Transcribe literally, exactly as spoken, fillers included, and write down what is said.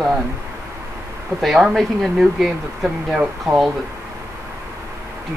But they are making a new game that's coming out called.